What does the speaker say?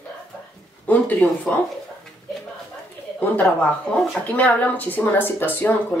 Un triunfo, un trabajo. Aquí me habla muchísimo una situación con